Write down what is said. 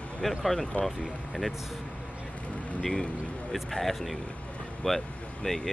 We had a Cars and Coffee, and it's noon. It's past noon, but like.